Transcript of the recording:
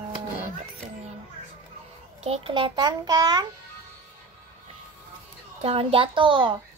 Sini. Oke, kelihatan kan? Jangan jatuh.